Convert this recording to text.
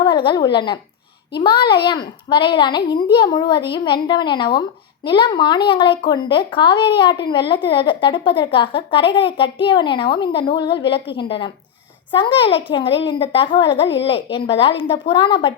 தகவல்கள் உள்ளன. இமாலயம் வரையிலான இந்தியா முழுவதையும் வென்றவன் எனவும், நிலம் மானியங்களை கொண்டு காவேரி ஆற்றின் வெள்ளத்தை தடுப்பதற்காக கரைகளை கட்டியவன் எனவும் இந்த நூல்கள் விளக்குகின்றன. சங்க இலக்கியங்களில் இந்த தகவல்கள் இல்லை என்பதால் இந்த புராண.